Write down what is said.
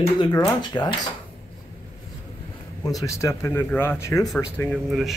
Into the garage, guys. Once we step in the garage here, first thing I'm going to